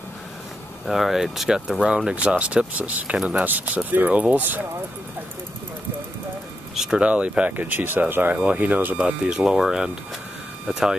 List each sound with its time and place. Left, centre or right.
0.8 s speech: centre
2.2 s speech: right
6.7 s speech: centre
7.0 s speech: centre
7.5 s speech: right
8.9 s speech: centre